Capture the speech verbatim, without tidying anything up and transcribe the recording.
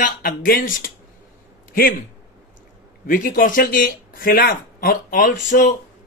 Against him, Vicky Kaushal के खिलाफ, और ऑल्सो।